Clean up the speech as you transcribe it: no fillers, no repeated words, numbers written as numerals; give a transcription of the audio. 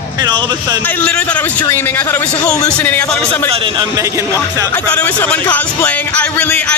And all of a sudden, I literally thought I was dreaming. I thought I was hallucinating. I thought it was somebody. All of a sudden, a Megan walks out. I thought it was someone cosplaying. I